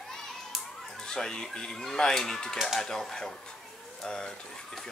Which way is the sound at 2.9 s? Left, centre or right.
Centre.